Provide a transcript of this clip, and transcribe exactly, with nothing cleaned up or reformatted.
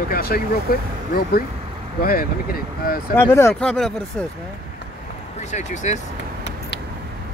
Okay, I'll show you real quick, real brief. Go ahead, let me get it. Uh, Clap it up, clap it up for the sis, man. Appreciate you, sis.